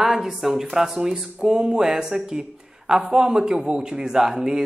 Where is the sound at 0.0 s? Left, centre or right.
Centre.